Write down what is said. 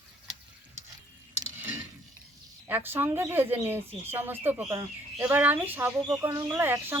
একসঙ্গে ভেজে নিয়েছি সমস্ত উপকরণ। এবার আমি সব উপকরণগুলো একসঙ্গে।